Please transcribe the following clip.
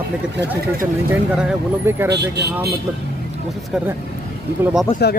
आपने कितने अच्छे से इसे मेंटेन करा है। वो लोग भी कह रहे थे कि हाँ मतलब कोशिश कर रहे हैं। बिल्कुल वापस से आ गए।